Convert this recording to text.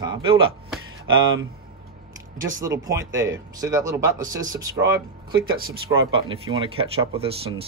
Builder. Just a little point there. See that little button that says subscribe? Click that subscribe button if you want to catch up with us and